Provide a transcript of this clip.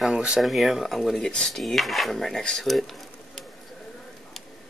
I'm going to set him here. I'm going to get Steve and put him right next to it.